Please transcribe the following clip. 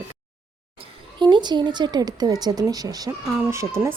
ഇനി ചീനിച്ചട്ടി എടുത്ത് വെച്ചതിന് ശേഷം ആവശ്യത്തിന്